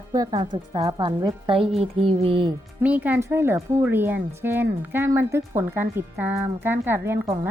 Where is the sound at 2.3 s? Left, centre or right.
Right.